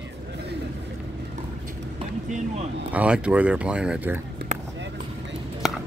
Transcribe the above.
I like the way they're playing right there.